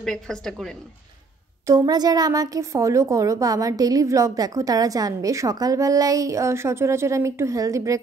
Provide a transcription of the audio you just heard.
ব্রেকফাস্টটা করে নিই। তোমরা যারা আমাকে ফলো করো বা আমার ডেলি ভ্লগ দেখো তারা জানবে সকালবেলায় সচরাচর আমি একটু হেলদি।